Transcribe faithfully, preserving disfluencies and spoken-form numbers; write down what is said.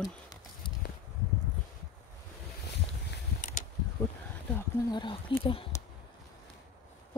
ดอกหนึ่งกับดอกนี่ก็